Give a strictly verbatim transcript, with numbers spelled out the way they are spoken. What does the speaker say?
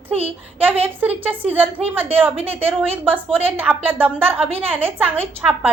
Three या web सिरीजच्या season थ्रीमध्ये अभिनेते रोहित बसफोर यांनी आपल्या दमदार अभिनयाने चांगली छाप पाडली.